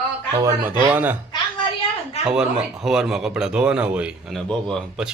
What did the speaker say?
સવારમાં ધોવાના. કામવાળી આવે ને કામ. સવારમાં કપડાં ધોવાના હોય અને બપોર પછી.